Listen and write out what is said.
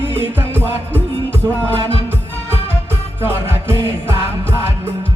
ที่จังหวัดสุพรรณ จระเข้3,000